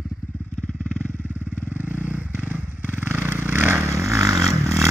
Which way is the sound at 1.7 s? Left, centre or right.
Right.